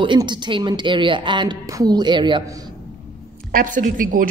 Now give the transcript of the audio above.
Entertainment area and pool area. Absolutely gorgeous.